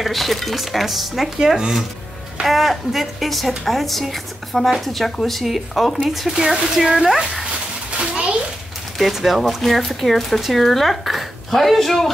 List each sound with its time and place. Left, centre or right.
0.0 s a woman's voice: centre
2.4 s a woman's voice: centre
8.0 s a sound: right
9.1 s a woman's voice: centre